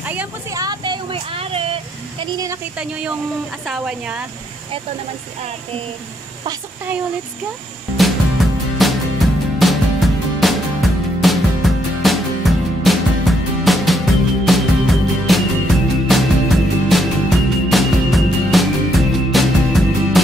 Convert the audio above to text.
Ayan po si ate, yung may-ari. Kanina nakita nyo yung asawa niya. Eto naman si ate. Pasok tayo, let's go!